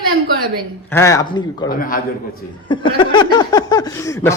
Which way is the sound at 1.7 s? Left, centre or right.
Left.